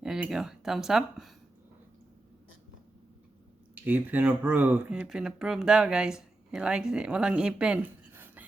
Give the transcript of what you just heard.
There you go. Thumbs up. Ipin approved. Ipin approved daw, guys. He likes it. Walang ipin.